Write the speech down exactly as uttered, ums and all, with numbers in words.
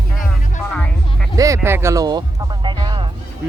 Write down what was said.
เด้แพกะโหล มาเบิ่งได้เด้อ